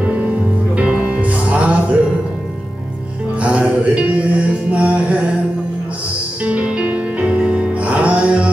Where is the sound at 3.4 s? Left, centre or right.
Centre.